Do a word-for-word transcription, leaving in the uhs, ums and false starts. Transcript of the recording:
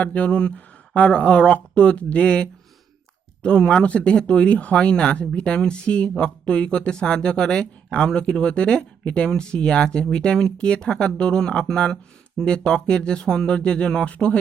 দরুন আর রক্ত যে তো মানুষের দেহে তৈরি হয় না, ভিটামিন সি রক্ত তৈরি করতে সাহায্য করে। আমলকির ভেতরে ভিটামিন সি আছে। ভিটামিন কে থাকার দরুন আপনার যে ত্বকের যে সৌন্দর্য যে নষ্ট হয়ে।